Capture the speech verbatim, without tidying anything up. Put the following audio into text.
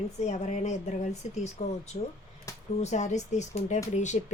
ఎవరైనా ఇద్దరు కలిసి తీసుకోవచ్చు. టూ శారీస్ తీసుకుంటే ఫ్రీ షిప్పింగ్.